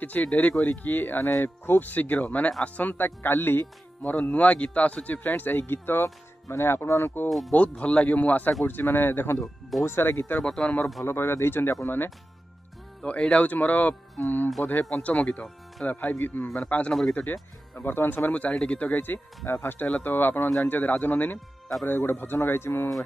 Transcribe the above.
କିଛି ଡେରି କରିକି ମାନେ ଖୁବ୍ ଶୀଘ୍ର, ମାନେ ଆସନ୍ତା କାଲି ମୋର ନୂଆ ଗୀତ ଆସୁଛି ଫ୍ରେଣ୍ଡସ୍। ଏଇ ଗୀତ ମାନେ ଆପଣମାନଙ୍କୁ ବହୁତ ଭଲ ଲାଗିବ ମୁଁ ଆଶା କରୁଛି। ମାନେ ଦେଖନ୍ତୁ, ବହୁତ ସାରା ଗୀତରେ ବର୍ତ୍ତମାନ ମୋର ଭଲ ପାଇବା ଦେଇଛନ୍ତି ଆପଣମାନେ। ତ ଏଇଟା ହେଉଛି ମୋର ବୋଧେ ପଞ୍ଚମ ଗୀତ ହେଲା, 5 ମାନେ 5 ନମ୍ବର ଗୀତଟିଏ। ବର୍ତ୍ତମାନ ସମୟରେ ମୁଁ 4ଟି ଗୀତ ଗାଇଛି। ଫାର୍ଷ୍ଟ ହେଲା ତ ଆପଣମାନେ ଜାଣିଛନ୍ତି ରାଜନନ୍ଦିନୀ, ତାପରେ ଗୋଟେ ଭଜନ ଗାଇଛି ମୁଁ।